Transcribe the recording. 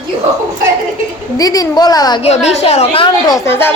દીદીને બોલાવા ગયો બિચારો કામઢો છે. જા.